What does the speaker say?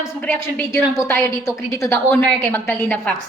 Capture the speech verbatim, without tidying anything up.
Mag-reaction video lang po tayo dito. Credit to the owner kay Magdalena Fox.